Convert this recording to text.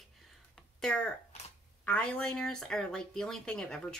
Their eyeliners are like the only thing I've ever